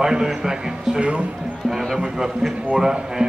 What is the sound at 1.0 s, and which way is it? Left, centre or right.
Speech, right.